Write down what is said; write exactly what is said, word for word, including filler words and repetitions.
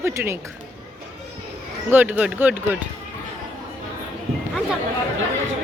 Putnik. Good good good good.